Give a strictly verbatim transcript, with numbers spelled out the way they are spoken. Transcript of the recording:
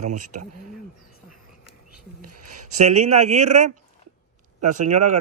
Ramoncita. Celina Aguirre, la señora.